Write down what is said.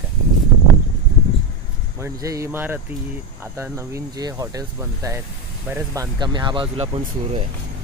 म्हणजे इमारती, आता नवीन जे हॉटेल्स बनत आहेत, बरेच बांधकाम ह्या बाजूला पण सुरू आहे.